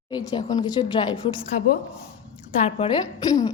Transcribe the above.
এই যে এখন কিছু ড্রাই ফ্রুটস খাবো, তারপরে।